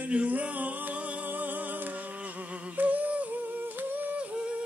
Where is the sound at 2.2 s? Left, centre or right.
Right.